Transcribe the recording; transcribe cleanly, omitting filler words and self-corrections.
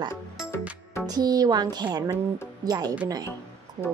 ละ ที่วางแขนมันใหญ่ไปหน่อยครู